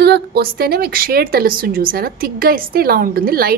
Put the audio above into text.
వస్తేనే మీకు షేడ్ తెలుస్తుంది చూసారా, థిక్గా ఇస్తే ఇలా ఉంటుంది. లైట్.